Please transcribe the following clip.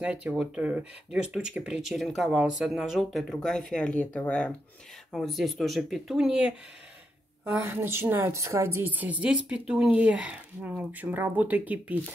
Знаете, вот две штучки причеренковалась. Одна желтая, другая фиолетовая. А вот здесь тоже петунии начинают сходить. Здесь петунии. В общем, работа кипит.